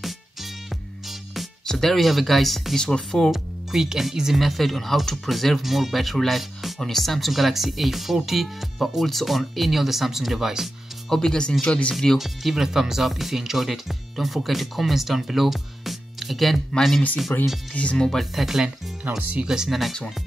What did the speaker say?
So there you have it guys, these were 4 quick and easy methods on how to preserve more battery life on your Samsung Galaxy A40, but also on any other Samsung device. Hope you guys enjoyed this video. Give it a thumbs up if you enjoyed it. Don't forget to comment down below. Again, my name is Ibrahim, this is Mobile Techland, and I will see you guys in the next one.